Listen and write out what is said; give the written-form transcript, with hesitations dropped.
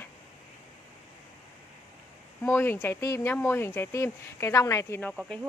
Môi hình trái tim nhá, môi hình trái tim. Cái dòng này thì nó có cái.